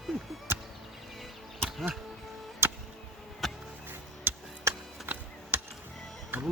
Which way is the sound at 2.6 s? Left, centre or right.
Right.